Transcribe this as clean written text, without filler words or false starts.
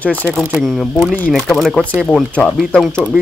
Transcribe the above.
Chơi xe công trình Boni này các bạn ơi, có xe bồn chở bi tông trộn bi.